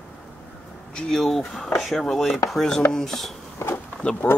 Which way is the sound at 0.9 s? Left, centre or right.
Centre.